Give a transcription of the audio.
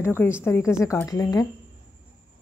को इस तरीके से काट लेंगे।